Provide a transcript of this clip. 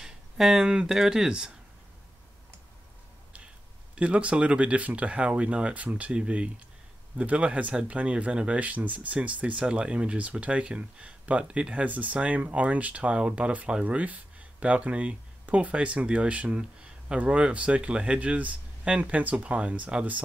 And there it is. It looks a little bit different to how we know it from TV. The villa has had plenty of renovations since these satellite images were taken, but it has the same orange tiled butterfly roof, balcony, pool facing the ocean, a row of circular hedges, and pencil pines either